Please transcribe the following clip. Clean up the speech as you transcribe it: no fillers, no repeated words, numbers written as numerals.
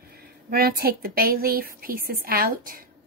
We're going to take the bay leaf pieces out.